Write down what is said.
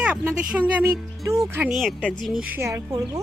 আপনাদের সঙ্গে আমি একটুখানি একটা জিনিস শেয়ার করব।